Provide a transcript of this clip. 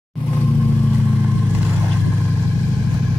(no speech)